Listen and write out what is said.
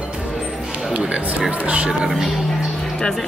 Ooh, that scares the shit out of me. Does it?